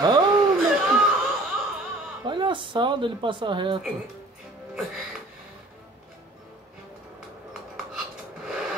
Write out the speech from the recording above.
Oh, meu... Palhaçada, ele passa reto.